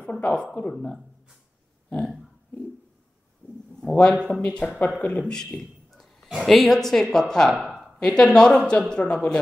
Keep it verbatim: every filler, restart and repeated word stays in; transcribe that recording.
ফোনটা অফ করুন না। হ্যাঁ, মোবাইল ফোন নিয়ে ছটফট করলে মুশকিল। এই হচ্ছে কথা, এটা নরক যন্ত্রণা বলে।